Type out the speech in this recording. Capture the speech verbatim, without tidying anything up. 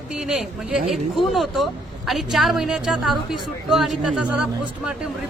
तीन ए म्हणजे एक खून होतो आणि चार महिन्याच्या आत आरोपी सुटतो आणि त्याचा सदा पोस्टमार्टम.